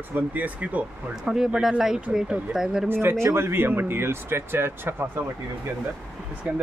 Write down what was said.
बनती है इसकी तो। और ये बड़ा लाइट वेट होता है गर्मियों में, स्ट्रेचेबल भी है मटेरियल, स्ट्रेच है अच्छा खासा मटेरियल के अंदर। इसके अंदर।